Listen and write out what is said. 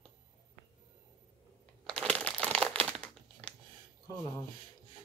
Hold on.